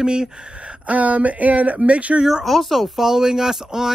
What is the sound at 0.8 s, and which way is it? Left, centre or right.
Speech, right.